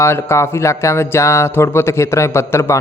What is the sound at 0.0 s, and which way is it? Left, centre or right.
Speech, left.